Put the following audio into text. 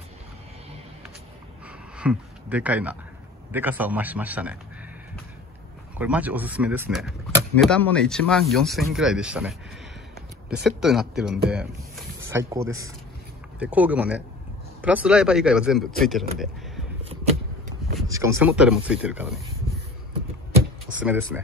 でかいな。でかさを増しましたね。これマジおすすめですね。値段もね、14,000円ぐらいでしたね。で、セットになってるんで、最高です。で、工具もね、プラスドライバー以外は全部ついてるんで、しかも背もたれもついてるからね。おすすめですね。